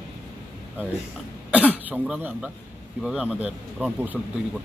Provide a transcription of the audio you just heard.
সংগ্রামে আমরা কীভাবে আমাদের রণকৌশল তৈরি করতে।